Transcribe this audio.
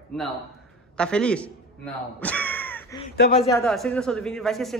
Não. Tá feliz? Não. Então, rapaziada, ó, se vocês gostaram do vídeo, vai esquecendo.